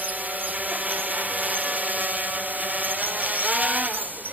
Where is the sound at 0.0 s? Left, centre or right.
Right.